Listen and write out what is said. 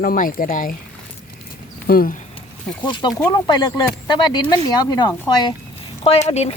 หน่อไม้ก็ได้ ขุดต้องขุดลงไปเลิกๆ แต่ว่าดินมันเหนียวพี่น้อง ค่อยค่อยเอาดิน